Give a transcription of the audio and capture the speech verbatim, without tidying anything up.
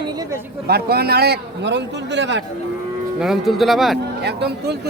But করেন আরেক নরম তুল তুলে বাট। নরম তুলতুলা বাট। একদম তুল।